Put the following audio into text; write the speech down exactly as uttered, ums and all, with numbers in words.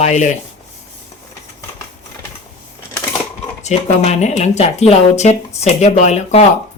เลย เช็ดประมาณนี้หลังจากที่เราเช็ดเสร็จเรียบร้อยแล้วก็